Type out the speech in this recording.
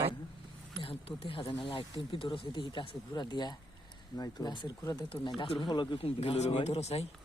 এখন তো দেখা যায় না, লাইট টেম্পি ধরো দেখি গাছের গুড়া দিয়া। নাই তো। গাছের গুড়া দিয়ে তো নাই, গাছ ফলকে কোন দিকে লইরে ভাই? ধরো চাই।